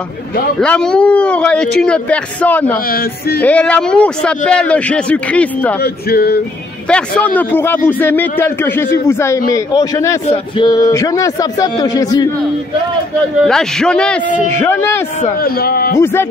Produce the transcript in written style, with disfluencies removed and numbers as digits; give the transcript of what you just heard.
L'amour est une personne et l'amour s'appelle Jésus-Christ. Personne ne pourra vous aimer tel que Jésus vous a aimé. Oh jeunesse, jeunesse, accepte Jésus. La jeunesse, jeunesse, vous êtes